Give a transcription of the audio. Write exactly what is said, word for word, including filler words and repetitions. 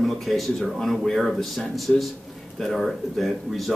Criminal cases are unaware of the sentences that are that result.